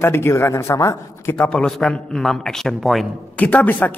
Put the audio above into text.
Di giliran yang sama, kita perlu spend 6 action point. Kita bisa